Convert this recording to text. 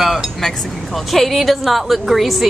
About Mexican culture. Katie does not look greasy.